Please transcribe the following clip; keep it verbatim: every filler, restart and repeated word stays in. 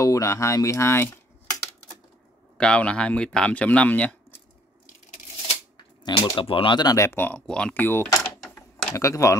Là hai mươi hai, cao là hai mươi tám chấm năm nhé. Một cặp vỏ loa rất là đẹp của, của Onkyo. Các cái vỏ.